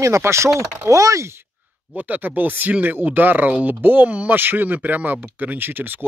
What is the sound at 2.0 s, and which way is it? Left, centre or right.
Speech, right.